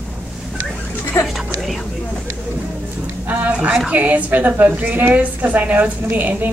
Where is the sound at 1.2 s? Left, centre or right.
Left.